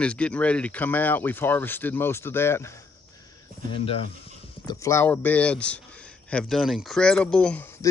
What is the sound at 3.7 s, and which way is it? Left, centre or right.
Speech, left.